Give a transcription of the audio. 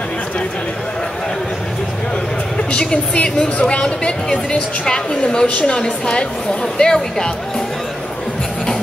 As you can see, it moves around a bit because it is tracking the motion on his head. Well, there we go.